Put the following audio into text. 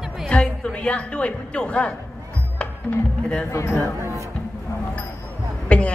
ชัยสุริยะด้วยพระเจ้าค่ะ เจริญสุขเถอะ เป็นยังไง